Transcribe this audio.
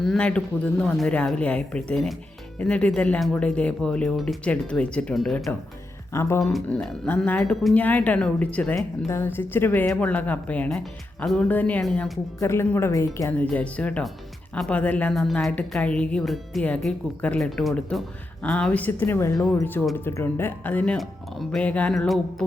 നന്നായിട്ട് കുതിർന്ന് വന്നു രാവിലെ ആയപ്പോഴത്തേന്. എന്നിട്ട് ഇതെല്ലാം കൂടെ ഇതേപോലെ ഒടിച്ചെടുത്ത് വെച്ചിട്ടുണ്ട് കേട്ടോ. അപ്പം നന്നായിട്ട് കുഞ്ഞായിട്ടാണ് ഒടിച്ചത്. എന്താണെന്ന് വെച്ചാൽ ഇച്ചിരി വേവുള്ള കപ്പയാണ്, അതുകൊണ്ട് തന്നെയാണ് ഞാൻ കുക്കറിലും കൂടെ വേവിക്കാമെന്ന് വിചാരിച്ചു കേട്ടോ. അപ്പോൾ അതെല്ലാം നന്നായിട്ട് കഴുകി വൃത്തിയാക്കി കുക്കറിലിട്ട് കൊടുത്തു. ആവശ്യത്തിന് വെള്ളം ഒഴിച്ച് കൊടുത്തിട്ടുണ്ട്. അതിന് വേകാനുള്ള ഉപ്പും.